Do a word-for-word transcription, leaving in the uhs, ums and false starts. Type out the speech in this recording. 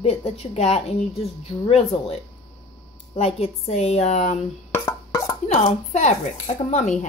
Bit that you got, and you just drizzle it like it's a, um, you know, fabric, like a mummy hat.